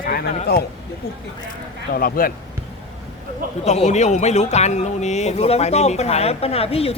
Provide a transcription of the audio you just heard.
ไปมาพี่โต้ง โต้งรอเพื่อน พี่โต้งลูกนี้โอ้โหไม่รู้กันลูกนี้ ผมรู้แล้วพี่โต้งปัญหาพี่อยู่